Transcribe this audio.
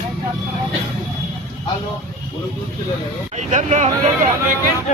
इधर लो हम लोग।